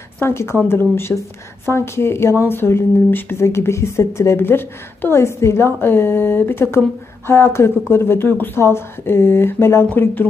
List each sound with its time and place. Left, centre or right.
0.2 s speech: left